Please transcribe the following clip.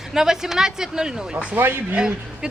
На 18:00. А сваї б'ють.